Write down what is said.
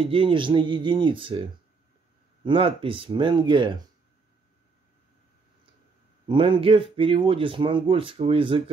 Денежной единицы. Надпись «Менге». Менге в переводе с монгольского языка.